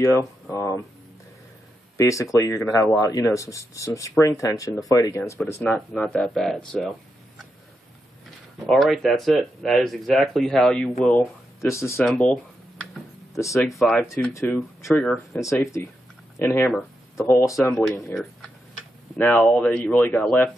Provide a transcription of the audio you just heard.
Basically, you're going to have a lot, you know, some spring tension to fight against, but it's not that bad. So, all right, that's it. That is exactly how you will disassemble the SIG 522 trigger and safety and hammer, the whole assembly in here. Now all that you really got left